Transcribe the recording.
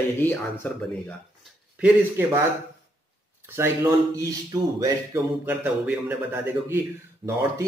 यही आंसर बनेगा। फिर इसके बाद cyclone east to waste क्यों मूव करता है वो भी हमने बता दिया, क्योंकि नॉर्थ।